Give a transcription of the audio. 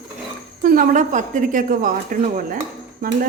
നമ്മുടെ പത്തിരിക്കൊക്കെ വാട്ടണ പോലെ നല്ല